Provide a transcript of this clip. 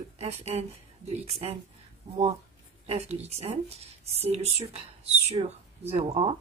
Fn de xn moins f de xn, c'est le sup sur 0a.